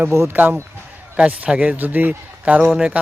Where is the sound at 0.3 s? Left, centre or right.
Right.